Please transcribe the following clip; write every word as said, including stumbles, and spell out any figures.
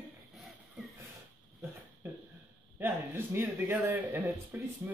Yeah, you just knead it together and it's pretty smooth.